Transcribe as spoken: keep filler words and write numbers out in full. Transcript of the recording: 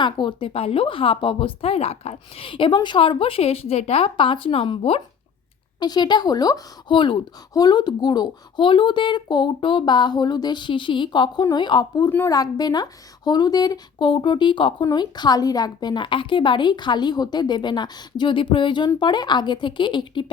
না করতে পারলেও হাফ অবস্থায় রাখার। এবং সর্বশেষ যেটা পাঁচ নম্বর, সেটা হলো হলুদ, হলুদ গুঁড়ো। হলুদের কৌটো বা হলুদের শিশি কখনোই অপূর্ণ রাখবে না, হলুদের কৌটোটি কখনোই খালি রাখবে না, একেবারেই খালি হতে দেবে না। যদি প্রয়োজন পড়ে আগে থেকে একটি।